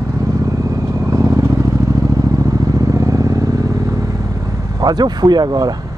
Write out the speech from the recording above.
Quase eu fui agora.